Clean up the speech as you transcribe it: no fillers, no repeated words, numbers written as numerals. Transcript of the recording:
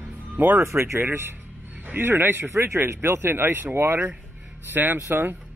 More refrigerators. These are nice refrigerators, built-in ice and water, Samsung.